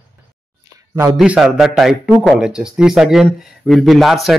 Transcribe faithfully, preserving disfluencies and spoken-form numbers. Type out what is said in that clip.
Now these are the type two colleges. These again will be large.